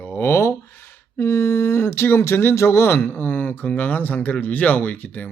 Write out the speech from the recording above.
지금 전진촉은 건강한 상태를 유지하고 있기 때문에.